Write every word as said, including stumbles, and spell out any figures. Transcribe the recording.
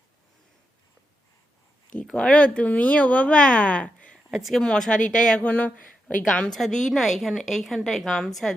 কি করো তুমি ও বাবা? আজকে মশারিটাই এখনও ওই গামছা দিই না, এখানে এইখানটায় গামছা।